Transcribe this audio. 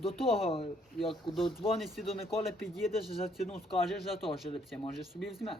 До того, як додзвонишся до Николи, під'їдеш, за ціну скажеш, за того жеребця, може собі візьме.